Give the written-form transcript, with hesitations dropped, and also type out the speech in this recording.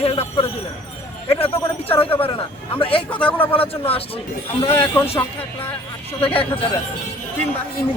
Held up করে দিলেন। এটা তো কোনো বিচার হতে পারে না। আমরা এই কথাগুলো বলার জন্য আসছি। আমরা এখন সংখ্যায় প্রায় 800 থেকে 1000 আছে, তিন বাহিনী।